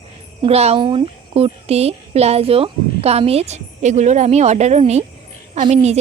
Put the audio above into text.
Gown, kurti, palazzo, kameez এগুলোর আমি অর্ডারও নিই। আমি নিজে।